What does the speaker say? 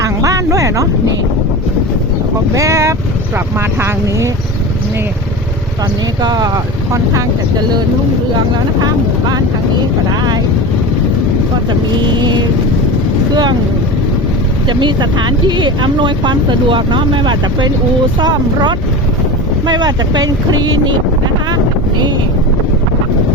างบ้านด้วยเนาะนี่ ก็แวบกลับมาทางนี้นี่ ตอนนี้ก็ค่อนข้างจะเจริญรุ่งเรืองแล้วนะคะ หมู่บ้านทางนี้ก็ได้ ก็จะมี เครื่อง จะมีสถานที่อำนวยความสะดวกเนาะไม่ว่าจะเป็นอู่ซ่อมรถ ไม่ว่าจะเป็นคลินิกนะคะ นี่